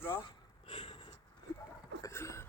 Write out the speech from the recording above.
Bra.